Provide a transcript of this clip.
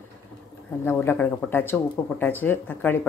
நல்லா உருளைக்கிழங்கு போட்டாச்சு, உப்பு போட்டாச்சு, தக்காளி.